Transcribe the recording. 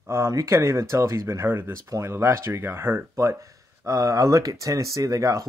You can't even tell if he's been hurt at this point. Last year he got hurt. But I look at Tennessee. They got